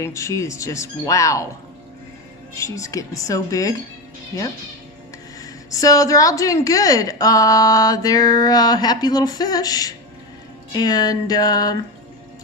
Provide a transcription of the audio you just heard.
She is just, wow. She's getting so big. Yep. So they're all doing good. They're happy little fish. And